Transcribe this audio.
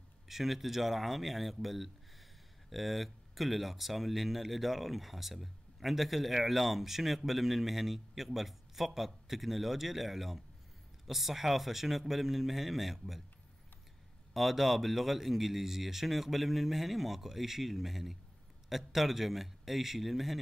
شنو التجارة عام؟ يعني يقبل كل الأقسام اللي هن الإدارة والمحاسبة. عندك الإعلام شنو يقبل من المهني؟ يقبل فقط تكنولوجيا الإعلام. الصحافة شنو يقبل من المهني؟ ما يقبل. آداب اللغة الإنجليزية شنو يقبل من المهني؟ ماكو أي شيء للمهني. الترجمة أي شيء للمهني.